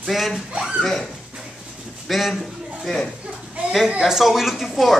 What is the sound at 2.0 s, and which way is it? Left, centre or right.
Speech, centre.